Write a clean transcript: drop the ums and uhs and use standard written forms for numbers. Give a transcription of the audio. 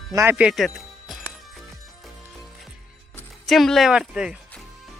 नाही पेटत, चिंबलंय वाटतंय.